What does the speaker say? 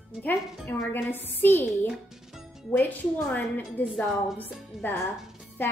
Okay, and we're gonna see which one dissolves the